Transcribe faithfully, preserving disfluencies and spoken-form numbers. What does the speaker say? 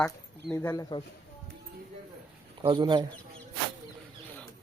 नाही झालं अजून आहे.